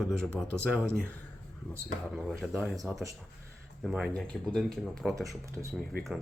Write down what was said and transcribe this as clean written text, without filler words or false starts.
Дуже багато зелені, досить гарно виглядає, затишно. Немає ніяких будинків напроти, щоб хтось міг вікна.